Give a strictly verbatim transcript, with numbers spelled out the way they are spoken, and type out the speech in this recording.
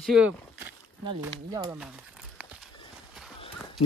ชื่อ那里要的吗？